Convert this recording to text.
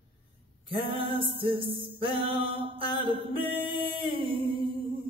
Cast this spell out of me.